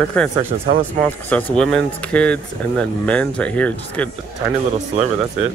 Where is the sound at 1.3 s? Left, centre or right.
Centre.